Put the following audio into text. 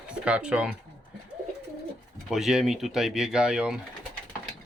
Skaczą. Po ziemi tutaj biegają.